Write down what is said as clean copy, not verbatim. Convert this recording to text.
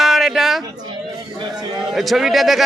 এটা এই ছবিটা দেখা।